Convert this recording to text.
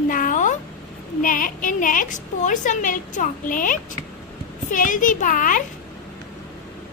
Now, in next, pour some milk chocolate. Fill the bar.